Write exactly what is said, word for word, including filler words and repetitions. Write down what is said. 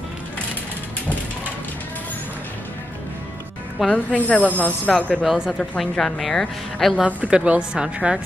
One of the things I love most about Goodwill is that they're playing John Mayer. I love the Goodwill soundtrack.